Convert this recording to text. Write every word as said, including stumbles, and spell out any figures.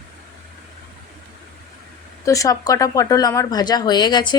তো সব কটা পটল আমার ভাজা হয়ে গেছে।